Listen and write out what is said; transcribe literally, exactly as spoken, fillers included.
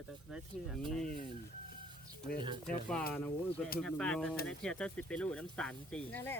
ได้เทื่อ นี่ เว้ยแถวป่านะโอ้ยกระทึก แม่ป้า น้อง แต่ได้เทื่อเจ้าสิไปรู้น้ำสันตี นั่นแหละ